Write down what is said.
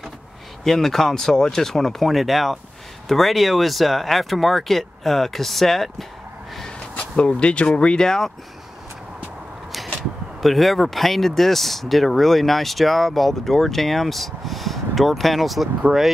In the console, I just want to point it out. The radio is aftermarket cassette, little digital readout. But whoever painted this did a really nice job. All the door jambs, door panels look great.